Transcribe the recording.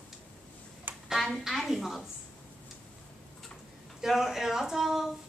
And animals. There are a lot of